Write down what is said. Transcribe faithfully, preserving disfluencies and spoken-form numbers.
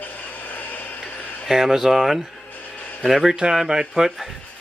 Amazon, and every time I'd put